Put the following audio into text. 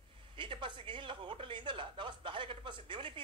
ඊට පස්සේ ගිහිල්ලා හෝටලේ ඉඳලා දවස් 10කට පස්සේ දෙවෙනි.